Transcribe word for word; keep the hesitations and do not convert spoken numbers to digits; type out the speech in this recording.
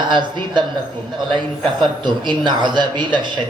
আযীদান্নাকুম ওয়া লাইন কাফারতুম ইন্না আযাবি লাশাদীদ।